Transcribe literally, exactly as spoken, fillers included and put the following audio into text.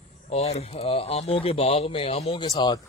और आमों के बाग में आमों के साथ।